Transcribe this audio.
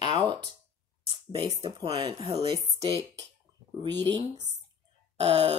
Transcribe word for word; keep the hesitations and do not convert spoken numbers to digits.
out based upon holistic readings of.